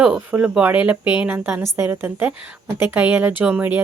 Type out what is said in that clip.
Full ಬಾಡಿಯೆಲ್ಲ pain ಅಂತ ಅನ್ನಿಸ್ತಾ ಇರುತ್ತಂತೆ. ಮತ್ತು ಕೈಯೆಲ್ಲ ಜೋಮಿಡಿ.